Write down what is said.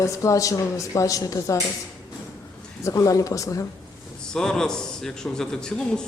Сплачували, сплачуєте зараз за комунальні послуги? Зараз, якщо взяти в цілому.